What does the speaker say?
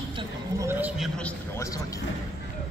Con uno de los miembros de nuestro equipo.